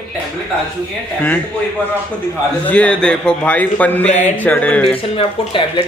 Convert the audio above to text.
Tablet आ चुके हैं, tablet को एक बार आपको दिखा देना। ये देखो भाई पन्नी चढ़े कंडीशन में आपको टैबलेट।